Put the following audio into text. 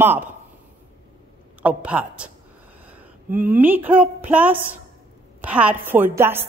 Mop or pad. Microplast pad for dust.